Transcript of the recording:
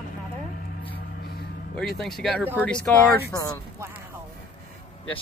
Where do you think she got her pretty scars from? Wow. Yeah,